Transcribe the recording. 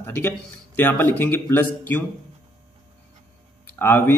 था, ठीक है। तो यहाँ पर लिखेंगे प्लस क्यू।